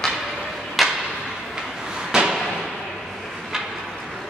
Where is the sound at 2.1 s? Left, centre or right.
Centre.